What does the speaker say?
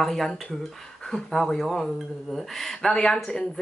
Variante in